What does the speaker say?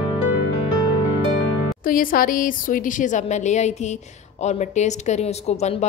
तो ये सारी स्वीट डिशेज़ अब मैं ले आई थी और मैं टेस्ट कर रही हूँ इसको वन बाय।